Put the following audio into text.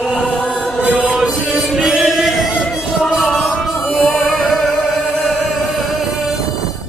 有心灵光辉。